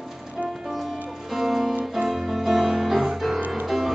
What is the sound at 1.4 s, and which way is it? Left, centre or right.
Music, centre.